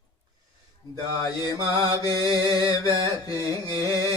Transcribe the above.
Daima gıybetini.